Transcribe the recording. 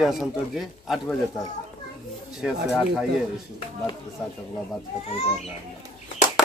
संतोष जी 8 बजे तक, 6 से 8 आइए। इस बात के साथ अपना बात खत्म कर रहा हूँ।